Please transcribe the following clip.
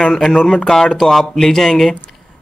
Enrolment card तो आप ले जाएंगे।